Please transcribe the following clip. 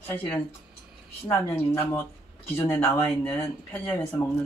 사실은 신라면이나 뭐 기존에 나와 있는 편의점에서 먹는.